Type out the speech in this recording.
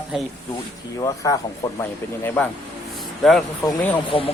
ให้ดูอีกทีว่าค่าของขวดใหม่เป็นยังไงบ้าง แล้วตรงนี้ของผม